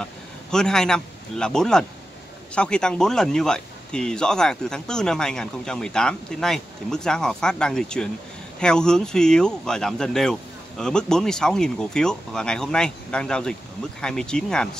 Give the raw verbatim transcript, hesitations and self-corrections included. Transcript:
Hơn hai năm là bốn lần. Sau khi tăng bốn lần như vậy thì rõ ràng từ tháng tư năm hai nghìn không trăm mười tám đến nay thì mức giá Hòa Phát đang dịch chuyển theo hướng suy yếu và giảm dần đều ở mức bốn mươi sáu nghìn cổ phiếu và ngày hôm nay đang giao dịch ở mức hai mươi chín nghìn.